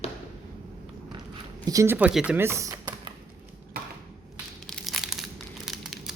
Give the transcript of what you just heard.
İkinci paketimiz.